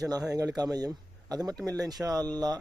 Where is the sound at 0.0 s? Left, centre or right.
Right.